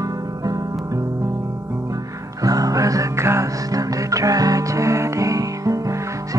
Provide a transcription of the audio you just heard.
Lovers accustomed to tragedy.